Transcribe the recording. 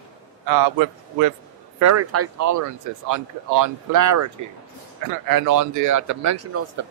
With very tight tolerances on clarity and on the dimensional